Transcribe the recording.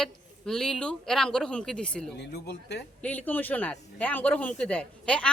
লিলু এরা আমগরে হুমকি দিছিল। লিলু বলতে? লিলু কমিশনার, হ্যাঁ, আমগরে হুমকি দেয়। হ্যাঁ।